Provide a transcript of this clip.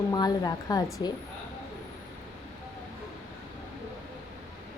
মাল রাখা আছে।